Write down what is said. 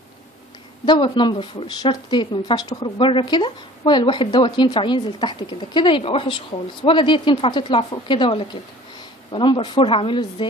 دوت number 4. الشرط ديت ما ينفعش تخرج بره كده، ولا الواحد دوت ينفع ينزل تحت كده، كده يبقى وحش خالص، ولا ديت ينفع تطلع فوق كده ولا كده. يبقى number 4 هعمله إزاي؟